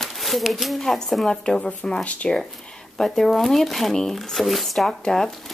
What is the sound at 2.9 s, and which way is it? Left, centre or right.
Speech, centre.